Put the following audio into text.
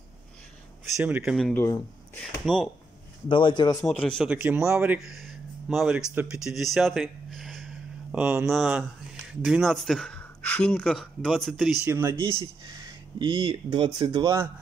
Всем рекомендую. Но давайте рассмотрим все-таки Maverick. Maverick 150 на 12 шинках 23 7 на 10 и 22.